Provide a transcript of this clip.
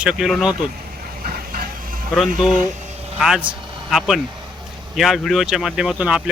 शकलेलो नव्हतो, परंतु आज आपण या व्हिडिओच्या माध्यमातून आपल्या.